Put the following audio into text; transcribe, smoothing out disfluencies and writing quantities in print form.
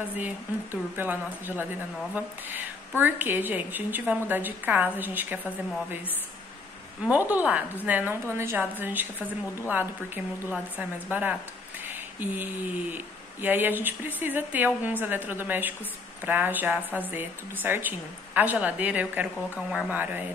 Fazer um tour pela nossa geladeira nova. Porque, gente, a gente vai mudar de casa, a gente quer fazer móveis modulados, né? Não planejados, a gente quer fazer modulado, porque modulado sai mais barato. E aí a gente precisa ter alguns eletrodomésticos pra já fazer tudo certinho. A geladeira, eu quero colocar um armário.